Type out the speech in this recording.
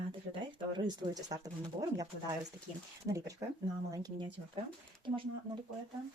Тих людей, хто реєструється стартовим набором, я вкладаю ось такі наліпочки на маленькі мініатюрки, які можна наліпити.